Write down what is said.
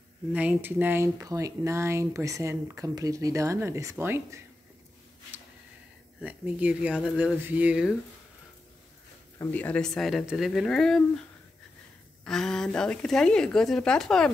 99.9% completely done at this point. Let me give y'all a little view from the other side of the living room. And all I can tell you, go to the platform.